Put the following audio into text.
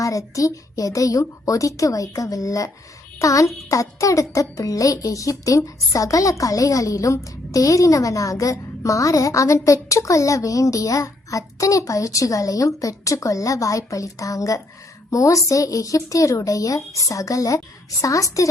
ஆரத்தி எதையும் ஒதுக்கி வைக்கவில்லை. தான் தத்தெடுத்த பிள்ளை எகிப்தின் சகல கலைகளிலும் தேறினவனாக மாற அவன் பெற்றுக்கொள்ள வேண்டிய அத்தனை பயிற்சிகளையும் பெற்றுக்கொள்ள வாய்ப்பளித்தாங்க. மோசே எகிப்தியருடைய சகல சாஸ்திர.